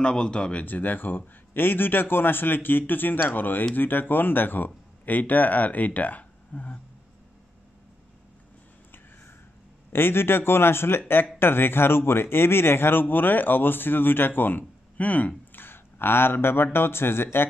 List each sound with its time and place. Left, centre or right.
0.0 s speech: centre
0.7 s speech: left
9.9 s speech: left